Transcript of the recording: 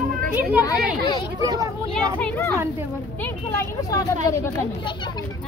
यहाँ छैन, त्यसको लागि पो स्वागत गरेको त नि।